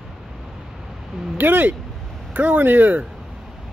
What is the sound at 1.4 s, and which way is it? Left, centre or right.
Speech, right.